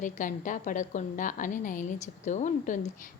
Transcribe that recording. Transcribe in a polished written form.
కంట పడకుండా అని నయని చెప్తూ ఉంటుంది.